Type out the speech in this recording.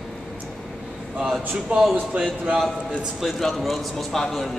Tchoukball was played throughout. It's played throughout the world. It's most popular in